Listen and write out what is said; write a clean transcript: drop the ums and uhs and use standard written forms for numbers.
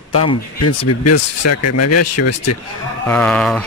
Там, в принципе, без всякой навязчивости.